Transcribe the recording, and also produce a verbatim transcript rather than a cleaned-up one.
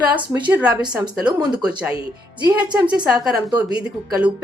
Cross, machine rabies సంస్థలు ముందుకొచ్చాయి. GHMC సహకారంతో వీధి కుక్కలు.